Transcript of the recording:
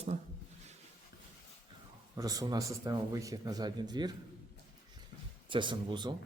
Розсувна система, вихід на задній двір. Це санвузол.